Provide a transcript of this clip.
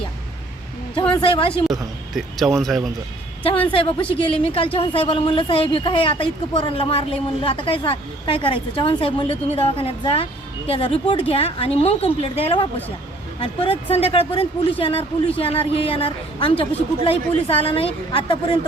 चव्हाण साहेब अशी. हां, ते चव्हाण साहेबांचा. चव्हाण साहेबापाशी गेले मी काल. चव्हाण साहेबाला म्हणलं, साहेब, हे काय आता इतकं पोरांना मारलंय म्हणलं, आता काय करायचं? चव्हाण साहेब म्हणले, तुम्ही दवाखान्यात जा, त्याचा रिपोर्ट घ्या आणि मग कंप्लेंट द्यायला वापस या. आणि परत संध्याकाळपर्यंत पोलीस येणार, पोलीस येणार, हे येणार. आमच्यापाशी कुठलाही पोलीस आला नाही आतापर्यंत.